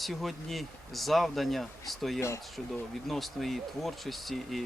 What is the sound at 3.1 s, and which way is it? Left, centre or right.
Speech, centre.